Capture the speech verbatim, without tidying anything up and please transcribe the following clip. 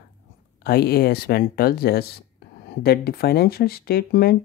I A S one tells us that the financial statement.